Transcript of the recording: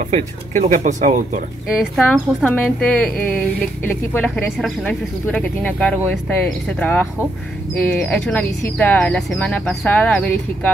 La fecha. ¿Qué es lo que ha pasado, doctora? Están justamente el equipo de la Gerencia Regional de Infraestructura que tiene a cargo este trabajo. Ha hecho una visita la semana pasada, ha verificado.